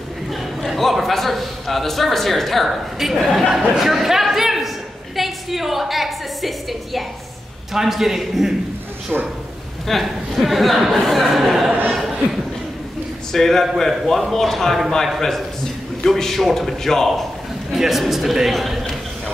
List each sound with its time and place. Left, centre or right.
0.3 s a sound: centre
7.7 s speech: centre
9.1 s speech: centre
10.0 s speech: centre
11.9 s a sound: centre
13.3 s a man's voice: centre
17.7 s speech: centre